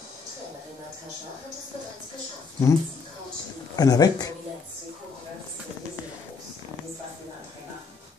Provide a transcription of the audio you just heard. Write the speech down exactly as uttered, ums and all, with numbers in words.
Hm? Einer weg.